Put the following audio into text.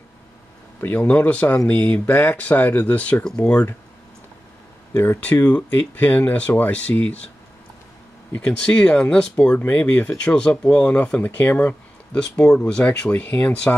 But you'll notice on the back side of this circuit board, there are two 8-pin SOICs. You can see on this board, maybe if it shows up well enough in the camera, this board was actually hand soldered.